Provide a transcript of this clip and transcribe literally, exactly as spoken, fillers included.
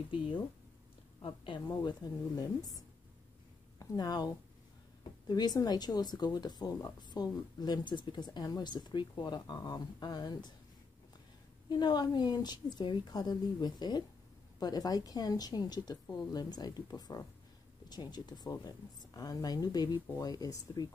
Reveal of Emma with her new limbs. Now, the reason I chose to go with the full full limbs is because Emma is the three-quarter arm, and you know, I mean, she's very cuddly with it, but if I can change it to full limbs, I do prefer to change it to full limbs. And my new baby boy is three.